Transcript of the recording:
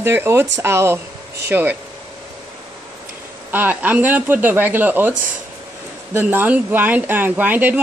Other oats, I'll show it. I'm gonna put the regular oats, the non-grinded.